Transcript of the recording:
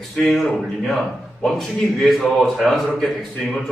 백스윙을 올리면 멈추기 위해서 자연스럽게 백스윙을